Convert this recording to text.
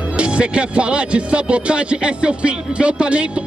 Cê quer falar de sabotagem? É seu fim. Meu talento.